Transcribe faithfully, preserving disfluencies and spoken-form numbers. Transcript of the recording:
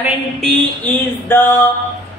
Seventy is the.